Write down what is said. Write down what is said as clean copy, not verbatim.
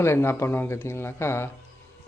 என்ன பண்ணுவாங்க கேட்டிங்கனாக்கா.